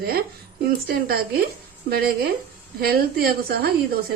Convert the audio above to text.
Instant ಆಗಿ ಬೆಳಗ್ಗೆ ಹೆಲ್ತಿಯಾಗೂ ಸಹ ಈ ದೋಸೆ.